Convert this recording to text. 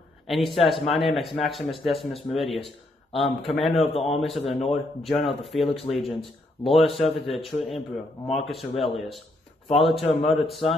And he says, my name is Maximus Decimus Meridius, commander of the armies of the North, general of the Felix Legions, loyal servant to the true emperor, Marcus Aurelius, father to a murdered son.